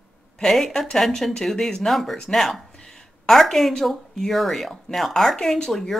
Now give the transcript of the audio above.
Pay attention to these numbers. Now, Archangel Uriel. Now, Archangel